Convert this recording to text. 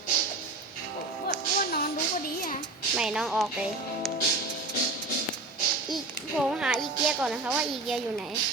ว่านอนดูก็ดีอ่ะ ไม่น้องออกเลย อีผมหาอีเกียก่อนนะคะว่าอีเกียอยู่ไหน